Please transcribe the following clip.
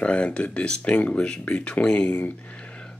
Trying to distinguish between